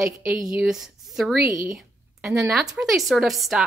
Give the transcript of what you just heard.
Like a Youth 3, and then that's where they sort of stop.